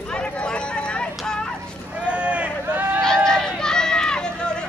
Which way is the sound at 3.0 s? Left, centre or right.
Centre.